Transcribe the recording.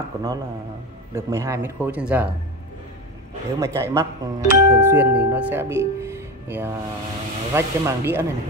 Của nó là được 12 mét khối trên giờ. Nếu mà chạy mắc thường xuyên thì nó sẽ bị rách cái màng đĩa này.